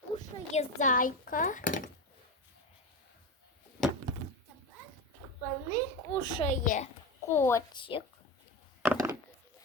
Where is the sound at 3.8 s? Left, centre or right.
Centre.